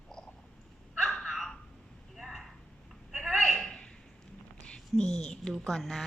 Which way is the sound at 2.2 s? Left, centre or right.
Centre.